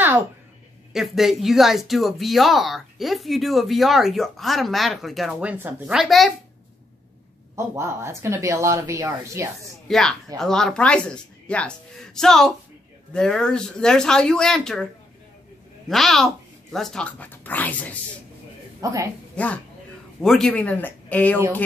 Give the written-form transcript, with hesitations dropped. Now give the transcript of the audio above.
Now, if you guys do a VR, if you do a VR, you're automatically going to win something. Right, babe? Oh, wow. That's going to be a lot of VRs. Yes. Yeah. A lot of prizes. Yes. So, there's how you enter. Now, let's talk about the prizes. Okay. Yeah. We're giving an AOK.